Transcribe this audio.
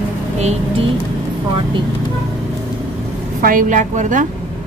80, 40, 5 lakh வருதா?